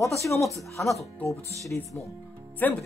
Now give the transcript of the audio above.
私が持つ花と動物シリーズも全部で